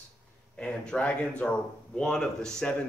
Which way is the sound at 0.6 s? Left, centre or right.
Centre.